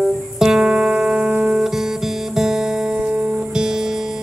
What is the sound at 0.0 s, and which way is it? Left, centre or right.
Music, centre.